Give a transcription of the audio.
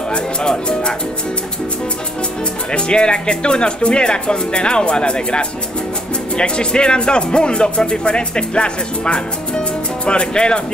Al sol del agua. Pareciera que tú no estuvieras condenado a la desgracia, que existieran dos mundos con diferentes clases humanas. ¿Por qué los